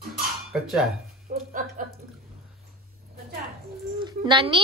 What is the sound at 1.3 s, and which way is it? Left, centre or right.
Speech, right.